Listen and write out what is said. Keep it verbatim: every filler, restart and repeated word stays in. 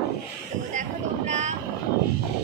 তো দেখো তোমরা।